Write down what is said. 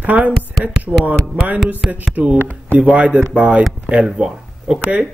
times H1 minus H2 divided by L1. Okay?